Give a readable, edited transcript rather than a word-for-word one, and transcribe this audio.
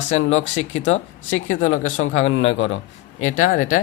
লোক শিক্ষিত, শিক্ষিত লোকের সংখ্যা নির্ণয় করো। এটা আর এটা।